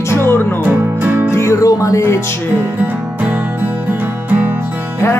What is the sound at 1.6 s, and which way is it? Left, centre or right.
Speech, left.